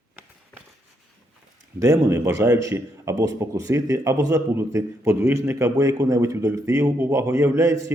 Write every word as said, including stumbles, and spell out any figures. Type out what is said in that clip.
Демони, бажаючи або спокусити, або заплутати подвижника, або яку-небудь відволікти його увагу, являють.